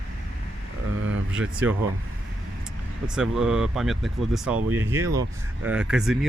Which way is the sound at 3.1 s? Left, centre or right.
Centre.